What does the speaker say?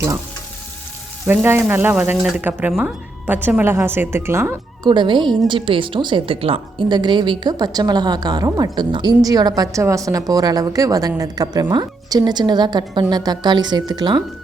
வெங்காயம் நல்லா வதங்கினதுக்கப்புறமா பச்சை மிளகாய் சேர்த்துக்கலாம். கூடவே இஞ்சி பேஸ்ட்டும் சேர்த்துக்கலாம். இந்த கிரேவிக்கு பச்சை மிளகாய் காரம் மட்டும்தான். இஞ்சியோட பச்சை வாசனை போகிற அளவுக்கு வதங்கினதுக்கப்புறமா சின்ன சின்னதாக கட் பண்ண தக்காளி சேர்த்துக்கலாம்.